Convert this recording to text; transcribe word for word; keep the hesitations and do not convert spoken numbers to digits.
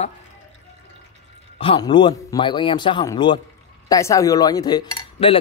Hỏng luôn, máy của anh em sẽ hỏng luôn. Tại sao Hiếu nói như thế? Đây là.